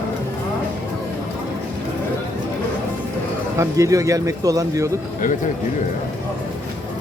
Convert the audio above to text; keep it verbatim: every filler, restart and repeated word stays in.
Tam geliyor gelmekte olan diyorduk. Evet evet geliyor ya.